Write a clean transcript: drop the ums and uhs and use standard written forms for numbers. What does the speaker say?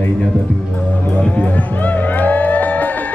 Lainnya tadi, wah, luar biasa.